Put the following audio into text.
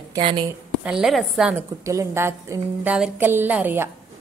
കളിക്കാൻ നല്ല രസമാണ്. കുട്ടികൾ ഉണ്ടാവർക്കെല്ലാം അറിയാം.